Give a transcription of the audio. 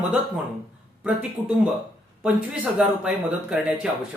मदत म्हणून प्रति कुटुंब 25,000 रुपये मदत करण्याची आवश्यकता.